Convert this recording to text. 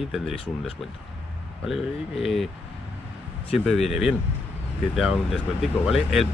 Tendréis un descuento, ¿vale? Y que siempre viene bien que te hagan un descuentico, ¿vale? El